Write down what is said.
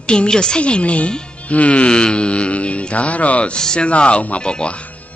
တင်ပြီးတော့ဆက်ရိုက်မလဲ။ ဟွန်းဒါကတော့စဉ်းစားအောင်မှာပေါ့ကွာ။